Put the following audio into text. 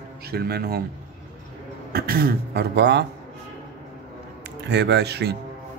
شيل منهم 4 هيبقى 20.